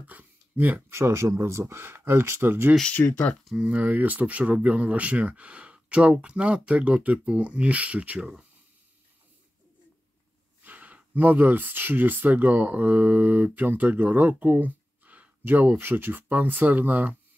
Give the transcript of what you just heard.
Nie, przepraszam bardzo, L40, tak, jest to przerobiony właśnie czołg na tego typu niszczyciel. Model z 1935 roku, działo przeciwpancerne.